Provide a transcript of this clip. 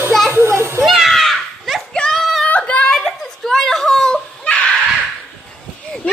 Graduation. Let's go, guys! Let's destroy the whole.